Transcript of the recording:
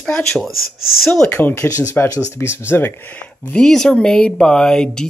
Spatulas, silicone kitchen spatulas to be specific. These are made by